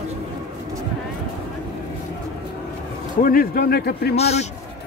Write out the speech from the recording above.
Spuneți, domne, că primarul.